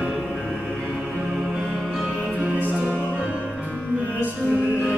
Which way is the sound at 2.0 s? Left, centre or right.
Right.